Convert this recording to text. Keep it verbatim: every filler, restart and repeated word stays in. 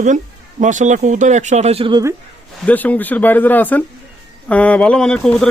মার্শাল্লাহ কবুতর একশো আঠাশের বেবি। দেশ এবং দেশের বাইরে যারা আছেন, আহ, ভালো মানের কবুতর।